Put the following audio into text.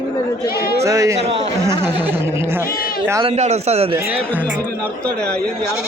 So ఏడంటే ఆడ వస్తుంది అది.